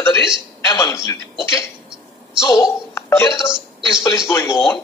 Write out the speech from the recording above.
Other is M infinitive. Okay. So here the principle is going on.